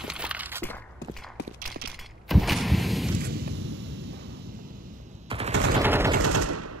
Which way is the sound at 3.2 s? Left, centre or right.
Right.